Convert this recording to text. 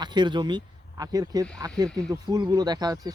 আখের জমি, আখের ক্ষেত, আখের কিন্তু ফুলগুলো দেখা যাচ্ছে।